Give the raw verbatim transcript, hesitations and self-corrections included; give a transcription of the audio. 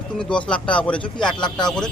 তুমি দশ লাখ টাকা করেছো কি আট লাখ টাকা করে।